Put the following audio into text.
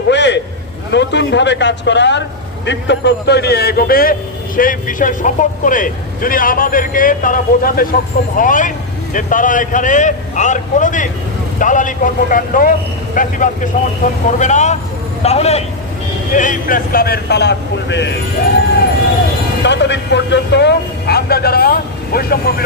হয়ে নতুন ভাবে কাজ করার দীপ্ত প্রত্যয় নিয়ে এগোবে, সেই বিষয় শপথ করে যদি আমাদেরকে তারা বোঝাতে সক্ষম হয় যে তারা এখানে আর কোনোদিন দালালি কর্মকাণ্ড, ফ্যাসিবাদকে সমর্থন করবে না, তাহলেই এই প্রেস ক্লাবের তালা খুলবে। ততদিন পর্যন্ত আমরা যারা বৈষম্য।